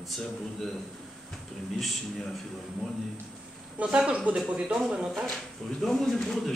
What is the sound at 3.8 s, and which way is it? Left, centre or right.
Speech, right.